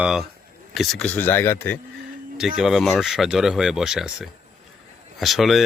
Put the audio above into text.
কিছু কিছু জায়গাতে ঠিক এভাবে মানুষরা জড়ো হয়ে বসে আছে। আসলে।